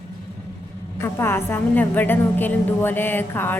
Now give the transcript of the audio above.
അപ്പോൾ ആസാമിൽ എവിടെ നോക്കിയാലും ഇതുപോലെ കാടും.